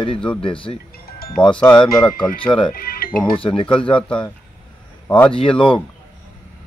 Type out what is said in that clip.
मेरी जो देसी भाषा है, मेरा कल्चर है, वो मुंह से निकल जाता है। आज ये लोग।